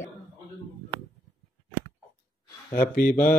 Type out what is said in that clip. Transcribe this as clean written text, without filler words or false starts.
Happy.